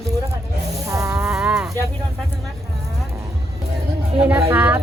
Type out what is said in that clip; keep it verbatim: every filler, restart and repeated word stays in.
ดูนะคะ ค่ะ เดี๋ยวพี่นนท์แป๊บนึงนะคะ นี่นะคะ